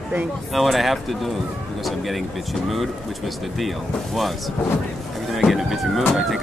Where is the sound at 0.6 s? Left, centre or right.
Centre.